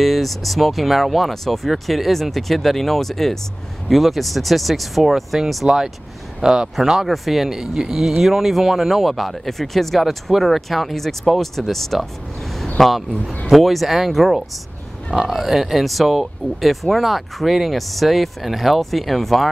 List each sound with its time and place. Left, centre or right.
0.0 s speech: centre
6.4 s speech: centre